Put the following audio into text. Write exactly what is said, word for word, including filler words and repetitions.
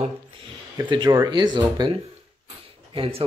If the drawer is open and someone